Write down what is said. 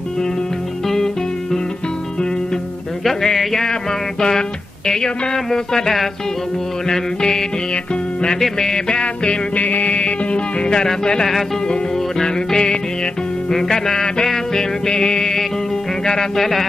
Jonge ya mangfa eyo ma musala sugu nante diye nande me ba sente ngara sala sugu nante diye nkana ba sente ngara sala.